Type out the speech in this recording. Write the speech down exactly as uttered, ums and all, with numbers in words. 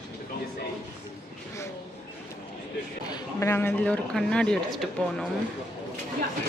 இப்போ நாங்கள் இதில் ஒரு கண்ணாடி எடுத்துகிட்டு போனோம்.